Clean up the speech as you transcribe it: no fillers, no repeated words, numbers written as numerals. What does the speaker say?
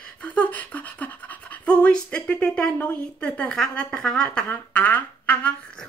Wo ist der neue